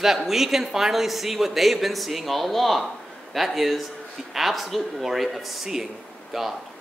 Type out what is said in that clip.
That we can finally see what they've been seeing all along. That is the absolute glory of seeing God.